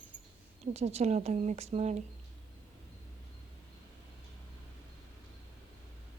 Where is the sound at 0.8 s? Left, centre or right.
Right.